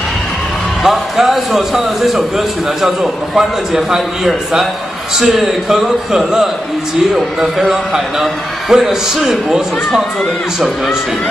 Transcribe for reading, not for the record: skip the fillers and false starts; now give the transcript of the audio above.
好，刚才所唱的这首歌曲呢，叫做我们的《欢乐节拍123》，是可口可乐以及我们的飞轮海呢，为了世博所创作的一首歌曲。